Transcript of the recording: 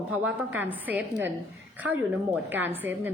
เพราะว่าต้องการ save เงิน เข้าอยู่ในโหมดการ save เงิน